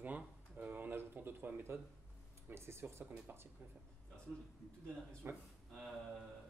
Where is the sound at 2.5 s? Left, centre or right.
Right.